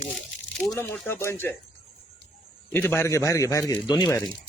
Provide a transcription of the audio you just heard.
पूर्ण मोठा बंच आहे. इथे बाहेर घे, बाहेर घे, बाहेर घे, दोन्ही बाहेर घे.